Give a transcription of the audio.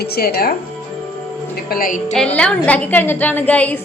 തരാം. ഇതിപ്പോ ലൈറ്റ് എല്ലാം ഉണ്ടാക്കി കഴിഞ്ഞിട്ടാണ് ഗൈസ്.